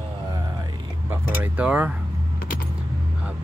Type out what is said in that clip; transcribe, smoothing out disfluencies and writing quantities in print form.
Evaporator.